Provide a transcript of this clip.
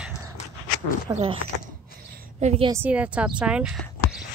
Okay. If you guys see that top sign.